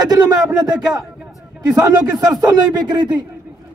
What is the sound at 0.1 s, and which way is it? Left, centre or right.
Speech, right.